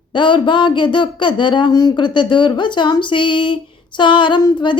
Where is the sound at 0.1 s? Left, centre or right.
Centre.